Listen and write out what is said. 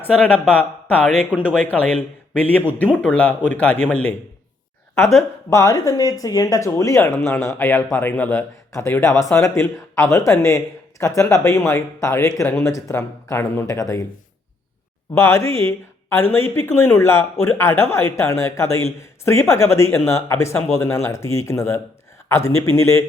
കച്ചറ ഡബ്ബ താഴെ കൊണ്ടുപോയി കളയൽ വലിയ ബുദ്ധിമുട്ടുള്ള ഒരു കാര്യമല്ലേ? അത് ഭാര്യ തന്നെ ചെയ്യേണ്ട ജോലിയാണെന്നാണ് അയാൾ പറയുന്നത്. കഥയുടെ അവസാനത്തിൽ അവൾ തന്നെ കച്ചറ ഡബ്ബയുമായി താഴേക്കിറങ്ങുന്ന ചിത്രം കാണുന്നുണ്ട് കഥയിൽ. ഭാര്യയെ അനുനയിപ്പിക്കുന്നതിനുള്ള ഒരു അടവായിട്ടാണ് കഥയിൽ ശ്രീ ഭഗവതി എന്ന അഭിസംബോധന നടത്തിയിരിക്കുന്നത്. അതിന് പിന്നിലെ